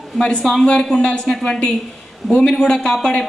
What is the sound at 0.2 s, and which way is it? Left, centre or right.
A man's voice, centre.